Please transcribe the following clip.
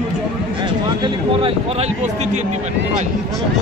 হ্যাঁ, নোয়াখালী করাইল, করাইল বস্তি দিয়ে দিবেন, করাইল।